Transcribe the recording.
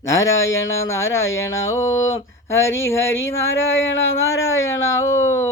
Narayana Narayana Om Hari Hari Narayana Narayana Om.